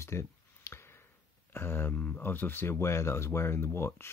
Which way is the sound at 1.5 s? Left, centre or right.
Left.